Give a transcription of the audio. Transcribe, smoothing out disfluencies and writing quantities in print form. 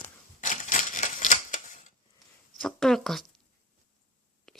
섞을 것.